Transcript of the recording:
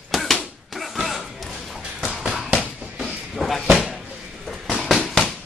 Go back to that.